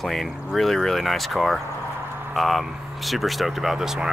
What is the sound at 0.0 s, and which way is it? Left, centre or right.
Speech, centre.